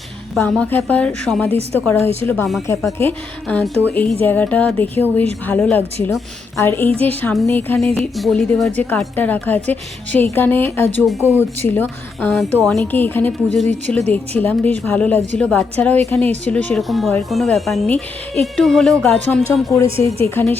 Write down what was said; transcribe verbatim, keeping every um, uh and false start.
বামাখ্যাপার সমাধিস্থ করা হয়েছিল বামাখ্যাপাকে। তো এই জায়গাটা দেখেও বেশ ভালো লাগছিল। আর এই যে সামনে এখানে বলি দেওয়ার যে কাঠটা রাখা আছে সেইখানে যজ্ঞ হচ্ছিল, তো অনেকেই এখানে পুজো দিচ্ছিল, দেখছিলাম, বেশ ভালো লাগছিল। বাচ্চারাও এখানে এসেছিলো, সেরকম ভয়ের কোনো ব্যাপার নেই। একটু হলেও গা ছমছম করেছে যেখানে।